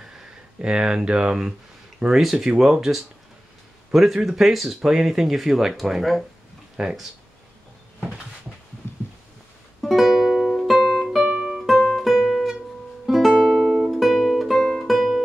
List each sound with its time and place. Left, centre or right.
0.6 s speech: centre
6.8 s speech: centre
8.8 s a sound: left
9.8 s music: centre
11.2 s music: centre
11.6 s music: centre
13.6 s music: centre
13.8 s music: centre